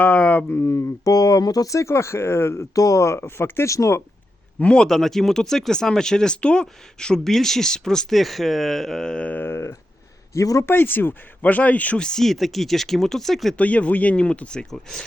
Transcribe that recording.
А по мотоциклах, то фактично мода на ті мотоцикли саме через те, що більшість простих європейців вважають, що всі такі тяжкі мотоцикли то є воєнні мотоцикли.